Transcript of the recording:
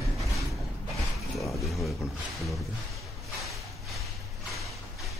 तो आगे हो अपना फ्लोर पे।